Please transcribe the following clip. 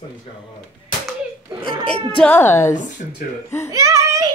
Thing's got a lot It does. of motion to it.